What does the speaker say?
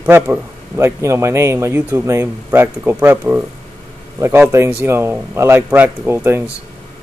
Prepper, like, you know, my name, my YouTube name, Practical Prepper. Like all things, you know, I like practical things.